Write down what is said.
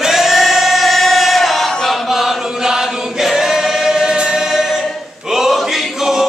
Campanu nanu che, o chi.